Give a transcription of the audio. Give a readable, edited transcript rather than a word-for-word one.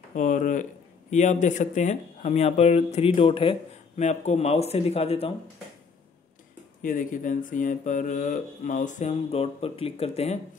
और ये आप देख सकते हैं, हम यहाँ पर 3 डॉट है, मैं आपको माउस से दिखा देता हूँ। ये देखिए फ्रेंड्स, यहाँ पर माउस से हम डॉट पर क्लिक करते हैं।